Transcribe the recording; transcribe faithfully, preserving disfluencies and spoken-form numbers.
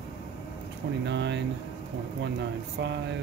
twenty-nine point one nine five.